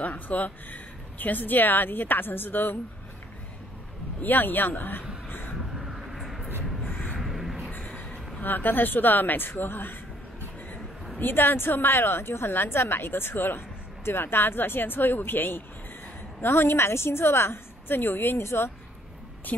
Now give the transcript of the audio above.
啊，和全世界啊这些大城市都一样一样的啊。啊，刚才说到买车哈，一旦车卖了，就很难再买一个车了，对吧？大家知道现在车又不便宜，然后你买个新车吧，在纽约你说停。